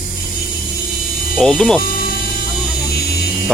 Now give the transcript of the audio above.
Oldu mu?